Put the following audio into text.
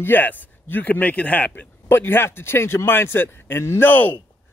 Yes, you can make it happen. But you have to change your mindset and know.